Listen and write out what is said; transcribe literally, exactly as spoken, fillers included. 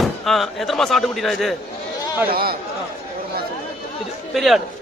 ஆ, எத்தனை மாதம் ஆட்டுக்குட்டிண்ணா இது? ஆடு. ஆ. இது பெரிய ஆடு.